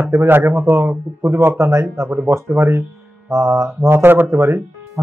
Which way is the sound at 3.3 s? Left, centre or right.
Right.